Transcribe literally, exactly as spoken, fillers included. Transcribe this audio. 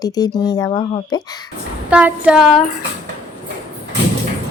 নিয়ে যাওয়া হবে। টাটা।